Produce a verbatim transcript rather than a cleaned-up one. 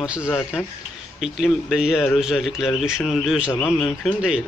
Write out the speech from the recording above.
Zaten iklim ve diğer özellikleri düşünüldüğü zaman mümkün değil.